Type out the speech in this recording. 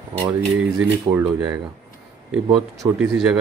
और ये easily fold हो जाएगा। ये बहुत छोटी सी जगह।